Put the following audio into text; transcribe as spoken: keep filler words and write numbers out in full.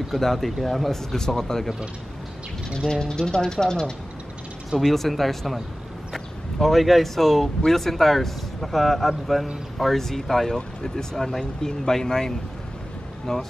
Ko dati, kaya mas gusto ko talaga to. And then, dun tayo sa ano, so wheels and tires naman. Okay guys, so wheels and tires. Naka Advan R Z tayo. It is a nineteen by nine. No?